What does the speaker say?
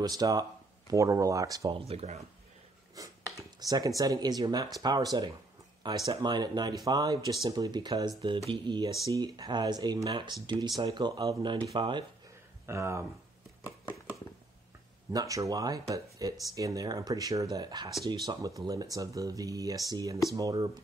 A stop, board will relax, fall to the ground. Second setting is your max power setting. I set mine at 95 just simply because the VESC has a max duty cycle of 95. Not sure why, but it's in there. I'm pretty sure that has to do something with the limits of the VESC and this motor.